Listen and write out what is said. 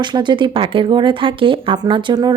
মশলা যদি পাকের ঘরে থাকে আপনার জন্য।